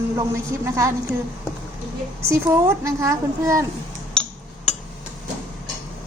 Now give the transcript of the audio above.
ลงในคลิปนะคะนี่คือ ซีฟู้ดนะคะเพื่อนๆ